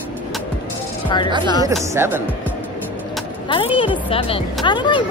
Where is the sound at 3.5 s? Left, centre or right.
Centre.